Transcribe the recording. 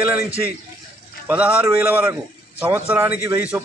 నుంచి 16,000 వరకు సంవత్సరానికి 1000.